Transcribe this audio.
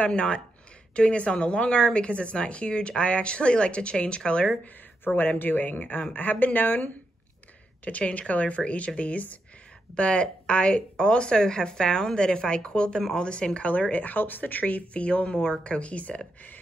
I'm not doing this on the Longarm because it's not huge. I actually like to change color for what I'm doing. I have been known to change color for each of these, but I also have found that if I quilt them all the same color, it helps the tree feel more cohesive.